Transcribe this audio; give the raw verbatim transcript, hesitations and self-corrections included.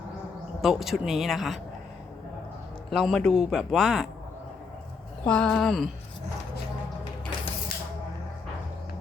โต๊ะชุดนี้นะคะ เรามาดูแบบว่า ความ